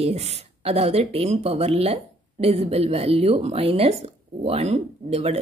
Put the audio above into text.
S, அதாவது 10 பவரில் decibel value minus 1 divided.